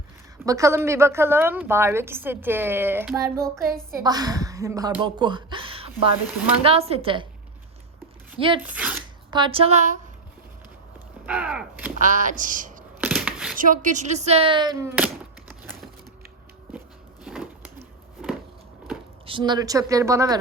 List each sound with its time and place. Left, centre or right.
0.4 s a woman's voice: centre
8.4 s a woman's voice: centre
8.6 s speech: centre
9.3 s speech: centre
11.3 s gunshot: centre
11.9 s speech: right
13.0 s a sound: centre
13.6 s speech: right; by 15.1 s centre
17.2 s a sound: centre
19.2 s a woman's voice: centre